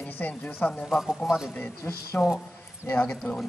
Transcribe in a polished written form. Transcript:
2013年はここまでで10勝挙げており。